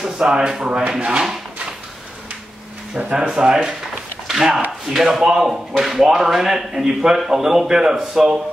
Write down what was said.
Aside for right now. Set that aside. Now, you get a bottle with water in it and you put a little bit of soap.